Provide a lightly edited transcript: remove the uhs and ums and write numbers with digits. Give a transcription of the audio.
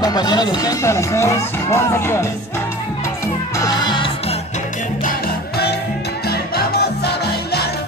Compañeros docentes a las sedes por Bolívar.